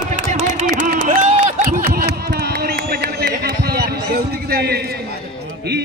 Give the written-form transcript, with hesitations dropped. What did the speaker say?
सकते हो जी हाँ, और इस वजह से यहाँ पर।